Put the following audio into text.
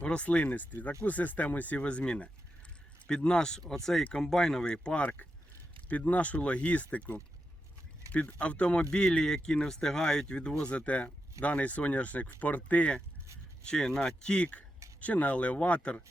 В рослинництві таку систему сівозміни під наш оцей комбайновий парк, під нашу логістику, під автомобілі, які не встигають відвозити даний соняшник в порти, чи на тік, чи на елеватор.